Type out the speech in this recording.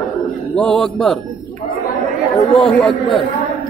Allahu Akbar. Allahu Akbar.